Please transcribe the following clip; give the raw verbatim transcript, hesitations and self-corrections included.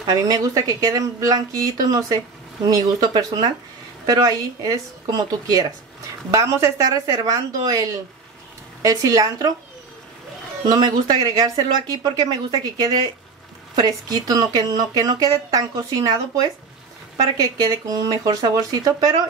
A mí me gusta que queden blanquitos, no sé, mi gusto personal, pero ahí es como tú quieras. Vamos a estar reservando el, el cilantro. No me gusta agregárselo aquí porque me gusta que quede fresquito, no que no, que no quede tan cocinado, pues, para que quede con un mejor saborcito, pero